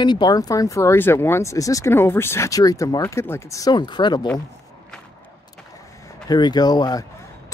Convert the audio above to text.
Many barn find Ferraris at once. Is this going to oversaturate the market? Like, it's so incredible. Here we go.